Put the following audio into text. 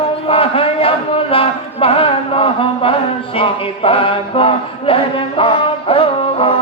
তোমায় আমরা ভালোবাসি পাগলের মতো।